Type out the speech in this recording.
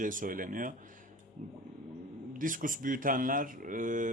Söyleniyor. Diskus büyütenler.